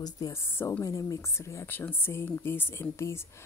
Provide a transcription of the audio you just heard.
There are so many mixed reactions saying this and this.